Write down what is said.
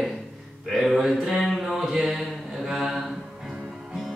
Pero el tren no llega.